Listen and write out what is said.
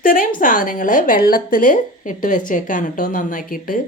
ഇത്രയും സാധനങ്ങൾ വെള്ളത്തിൽ ഇട്ട് വെച്ചേക്കാണ് കേട്ടോ നന്നാക്കിയിട്ട്.